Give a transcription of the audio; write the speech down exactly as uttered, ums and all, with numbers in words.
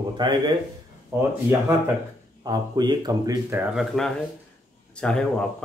बताए गए और यहाँ तक आपको ये कंप्लीट तैयार रखना है, चाहे वो आपका।